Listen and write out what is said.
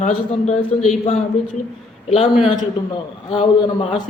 Rajasthan Royals தான் ஜெயிப்பாங்க அப்படின்னு சொல்லி எல்லாருமே நினச்சிக்கிட்டு இருந்தோம். அதாவது நம்ம ஆர்சிபி.